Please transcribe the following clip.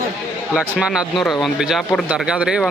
ಲಕ್ಷ್ಮಣ್ ಹದ್ನೂರು, ಒಂದು ಬಿಜಾಪುರ ದರ್ಗಾದ್ರಿ.